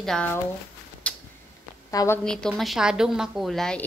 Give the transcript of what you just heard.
Daw, tawag nito, masyadong makulay.